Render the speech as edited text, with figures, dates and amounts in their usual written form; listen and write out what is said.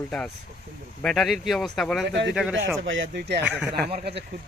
আছে। ব্যাটারির কি অবস্থা বলেন তো? দুইটা করে সব। আছে ভাইয়া, দুইটা আছে, কারণ আমার কাছে খুব।